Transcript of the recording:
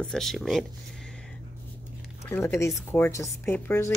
That she made. And look at these gorgeous papers.